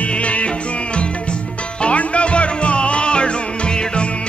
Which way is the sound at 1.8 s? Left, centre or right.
Left.